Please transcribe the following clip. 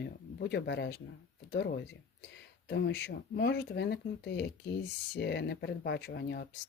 Будь обережна в дорозі, тому що можуть виникнути якісь непередбачувані.